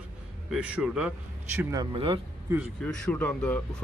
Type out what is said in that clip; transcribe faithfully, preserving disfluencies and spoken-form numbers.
Ve şurada çimlenmeler gözüküyor. Şuradan da ufak